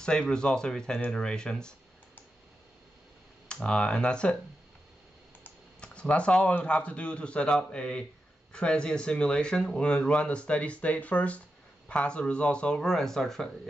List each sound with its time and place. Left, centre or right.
0.0 s speech: centre
3.4 s speech: centre
5.8 s computer keyboard: centre
6.6 s speech: centre